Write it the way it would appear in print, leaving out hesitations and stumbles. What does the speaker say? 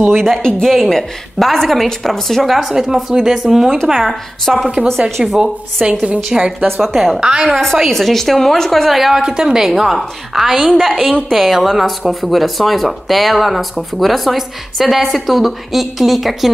Fluida e gamer. Basicamente, para você jogar, você vai ter uma fluidez muito maior só porque você ativou 120 Hz da sua tela. Ah, e não é só isso, a gente tem um monte de coisa legal aqui também, ó. Ainda em tela, nas configurações, ó, tela, nas configurações, você desce tudo e clica aqui.